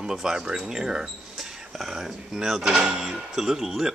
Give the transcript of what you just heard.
Of vibrating air. Now the little lip.